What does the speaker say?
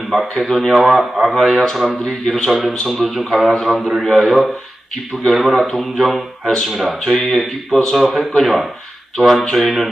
마케도니아와 아가야 사람들이 예루살렘 성도 중 가난한 사람들을 위하여 기쁘게 얼마나 동정하였습니다. 저희의 기뻐서 하였거니와 또한 저희는